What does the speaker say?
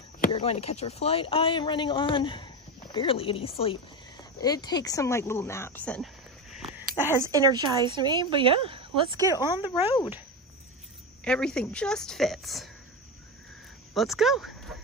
We are going to catch our flight. I am running on barely any sleep. It takes some like little naps and that has energized me. But yeah, let's get on the road. Everything just fits. Let's go.